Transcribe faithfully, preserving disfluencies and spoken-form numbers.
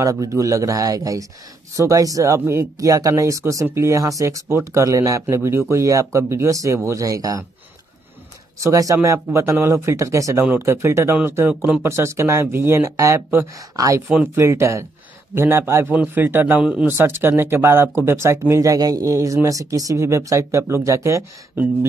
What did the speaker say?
Video लग रहा है guys. So guys अब क्या करना है, इसको सिंपली यहाँ से एक्सपोर्ट कर लेना है अपने वीडियो को, ये आपका वीडियो सेव हो जाएगा। सो गाइस अब मैं आपको बताने वाला हूँ फिल्टर कैसे डाउनलोड करें। फिल्टर डाउनलोड करें क्रोम पर सर्च करना है V N app iPhone filter, V N app iPhone filter download search करने के बाद आपको वेबसाइट मिल जाएगा। इसमें से किसी भी वेबसाइट पे आप लोग जाके।